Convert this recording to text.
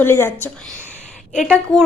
চলে যাচ্ছ। এটা।